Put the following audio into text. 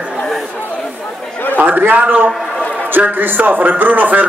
Adriano Giancristoforo e Bruno Ferrari.